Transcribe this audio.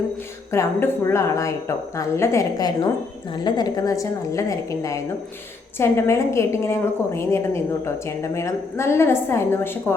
Ground full ആളായിട്ടോ. നല്ല തിരക്കായിരുന്നു. നല്ല തിരക്കെന്ന് വെച്ചാൽ നല്ല തിരക്കുണ്ടായിരുന്നു. ചെണ്ടമേളം കേട്ടിങ്ങനെ ഞങ്ങൾ കുറേ നേരം നിന്നു കേട്ടോ. ചെണ്ടമേളം നല്ല രസമായിരുന്നു. പക്ഷെ.